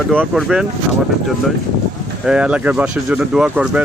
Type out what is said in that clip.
দোয়া করবেন আমাদের জন্যই, এলাকাবাসীর জন্য দোয়া করবেন।